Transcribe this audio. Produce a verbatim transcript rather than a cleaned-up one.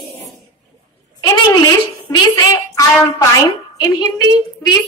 In English, we say I am fine. In Hindi, we